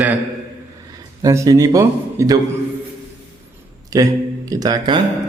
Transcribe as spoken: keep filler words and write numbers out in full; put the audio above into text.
Dan sini pun hidup. Okey, kita akan.